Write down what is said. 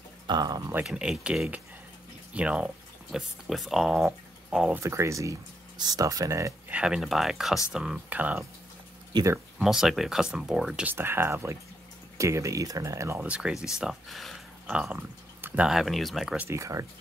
like an 8 gig, you know, with all of the crazy stuff in it, having to buy a custom kind of, either most likely a custom board just to have like gigabit Ethernet and all this crazy stuff. Not having to use micro SD card.